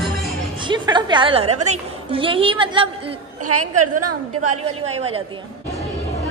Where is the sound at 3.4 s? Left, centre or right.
Right.